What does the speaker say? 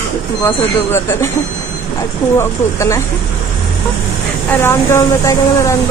ᱵᱚᱥ ᱨᱮ ᱫᱩᱲᱩᱵ ᱠᱟᱛᱮ ᱟᱨ ᱠᱷᱩᱜ ᱦᱚᱸ ᱠᱷᱩᱜ ᱠᱟᱱᱟᱭ᱾ ᱟᱨ ᱨᱟᱱ ᱡᱚᱢ ᱢᱮᱛᱟᱭ ᱠᱟᱱᱟ, ᱨᱟᱱ।